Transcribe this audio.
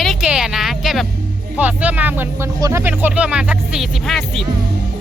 ไม่ได้แก่นะ แกแบบถอดเสื้อมาเหมือนคนถ้าเป็นคนก็ประมาณสัก40-50